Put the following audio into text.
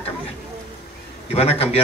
Cambiar. Y van a cambiar.